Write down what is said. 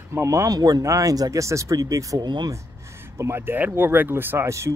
My mom wore 9s. I guess that's pretty big for a woman. But my dad wore regular size shoes.